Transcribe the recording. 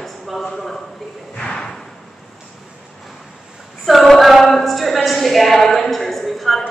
As well as run it completely. So Stuart mentioned the AI winter. So we've had a